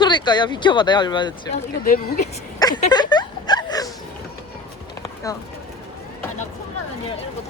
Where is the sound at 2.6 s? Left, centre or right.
Centre.